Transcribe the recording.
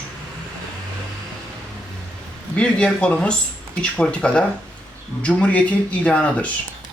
Bir diğer konumuz iç politikada Cumhuriyet'in ilanıdır.